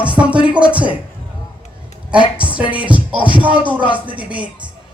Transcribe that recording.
পাকিস্তান তৈরি করেছে? এক শ্রেণীর অসাধু রাজনীতিবিদ।